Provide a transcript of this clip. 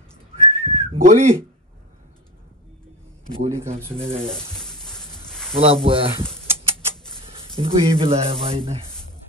गोली गोली कहाँ सुनेगा यार, बोला बुआ इनको यहीं पे लाया भाई ने।